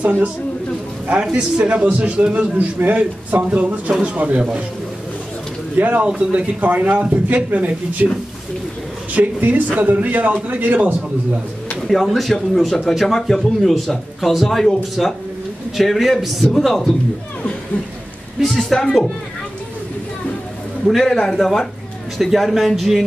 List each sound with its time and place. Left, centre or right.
0.0 s a man's voice: right
1.3 s speech: right
2.6 s a man's voice: right
5.8 s a man's voice: right
9.1 s a man's voice: right
11.9 s speech: centre
18.4 s speech: centre
20.8 s a man's voice: centre